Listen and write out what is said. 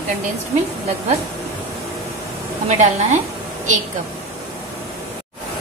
Condensed milk लगभग हमें डालना है 1 कप।